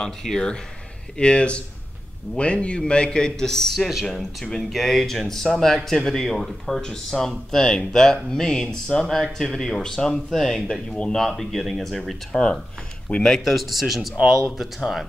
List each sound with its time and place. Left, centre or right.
0.0 s a man's voice: centre
9.0 s speech: centre
13.4 s speech: centre